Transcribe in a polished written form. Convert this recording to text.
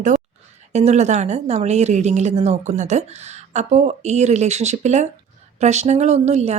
എന്നുള്ളതാണ് നമ്മൾ ഈ റീഡിങ്ങിൽ ഇന്ന് നോക്കുന്നത്. അപ്പോൾ ഈ റിലേഷൻഷിപ്പിൽ പ്രശ്നങ്ങളൊന്നുമില്ല.